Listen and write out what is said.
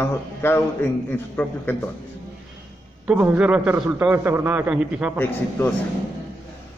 Cada uno en sus propios cantones. ¿Cómo se observa este resultado de esta jornada acá en Jipijapa? Exitosa.